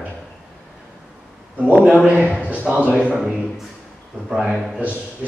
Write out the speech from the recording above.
And one memory that stands out for me with Brian is